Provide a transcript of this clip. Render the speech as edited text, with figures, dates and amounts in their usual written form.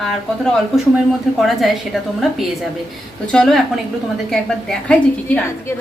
আর কতটা অল্প সময়ের মধ্যে করা যায় সেটা তোমরা পেয়ে যাবে। তো চলো এখন এগুলো তোমাদেরকে একবার দেখাই যে কী কী রান্না। আজকে।